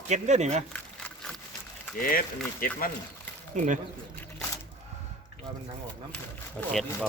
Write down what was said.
เก็ดเด้อนี่ไหม เจ็ดอันนี้เจ็ดมัน นี่ไหม ว่ามันหนังออกน้ำ บ่เจ็ดบ่